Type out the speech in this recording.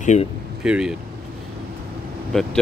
period. But